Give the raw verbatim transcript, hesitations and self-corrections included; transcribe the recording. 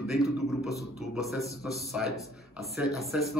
Dentro do Grupo Açotubo, acesse nossos sites, acesse.